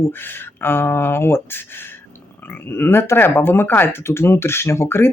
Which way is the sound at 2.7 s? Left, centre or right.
Left.